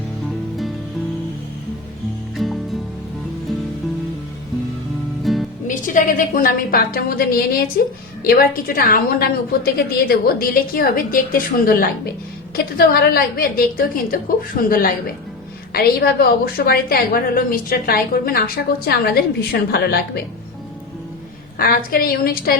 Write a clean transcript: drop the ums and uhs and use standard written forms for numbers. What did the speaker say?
মিষ্টিটাকে দেখুন আমি পাত্রের মধ্যে নিয়ে নিয়েছি। এবার কিছুটা আমন্ড আমি উপর থেকে দিয়ে দেবো। দিলে কি হবে, দেখতে সুন্দর লাগবে, খেতে তো ভালো লাগবে, দেখতেও কিন্তু খুব সুন্দর লাগবে। আর এইভাবে অবশ্য বাড়িতে একবার হলেও মিষ্টিটা ট্রাই করবেন, আশা করছি আপনাদের ভীষণ ভালো লাগবে। আর আজকের এই ইউনিক স্টাইল।